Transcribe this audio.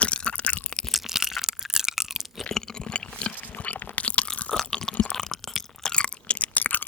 (no speech)